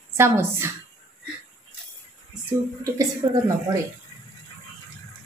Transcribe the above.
চামচ। পুটুককৈ চকুৰ আগত নপৰে।